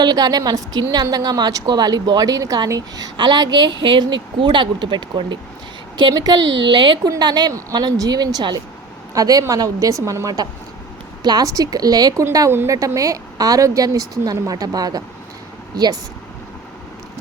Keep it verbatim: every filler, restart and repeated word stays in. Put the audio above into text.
న్యాచురల్గానే మన స్కిన్ని అందంగా మార్చుకోవాలి, బాడీని కానీ అలాగే హెయిర్ని కూడా గుర్తుపెట్టుకోండి. కెమికల్ లేకుండానే మనం జీవించాలి, అదే మన ఉద్దేశం అనమాట. ప్లాస్టిక్ లేకుండా ఉండటమే ఆరోగ్యాన్ని ఇస్తుందన్నమాట బాగా. ఎస్.